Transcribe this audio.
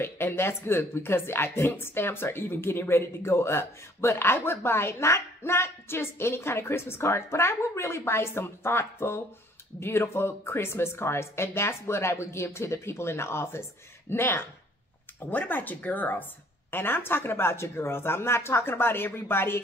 And that's good because I think stamps are even getting ready to go up. But I would buy not just any kind of Christmas cards, but I would really buy some thoughtful, beautiful Christmas cards. And that's what I would give to the people in the office. Now, what about your girls? And I'm talking about your girls. I'm not talking about everybody.